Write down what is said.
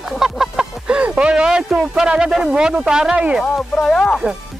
ओए ओए तू ऊपर आ जा, तेरी बहुत उतार रहा है ये। हाँ, ऊपर आया।